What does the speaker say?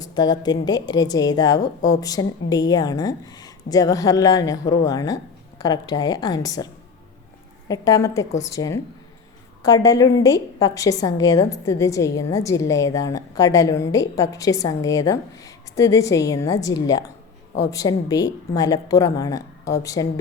പുസ്തകത്തിന്റെ രചയിതാവ് option D ആണ്, ജവഹർലാൽ നെഹ്റു ആണ് കറക്റ്റായ ആൻസർ. എട്ടാമത്തെ ക്വസ്റ്റ്യൻ, കടലുണ്ടി പക്ഷി സങ്കേതം സ്ഥിതി ചെയ്യുന്ന ജില്ല ഏതാണ്? കടലുണ്ടി പക്ഷി സങ്കേതം സ്ഥിതി ചെയ്യുന്ന ജില്ല ഓപ്ഷൻ ബി മലപ്പുറമാണ്. ഓപ്ഷൻ.